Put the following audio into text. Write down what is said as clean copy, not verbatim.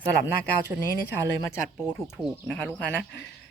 สำหรับหน้า9ชุดนี้นิชาเลยมาจัดโปรถูกๆนะคะ ลูกค้านะ